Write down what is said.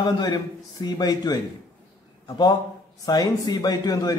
എന്ത് വരും? C by two ആയിരിക്കും. അപ്പോ sign C by two എന്ത് വരും?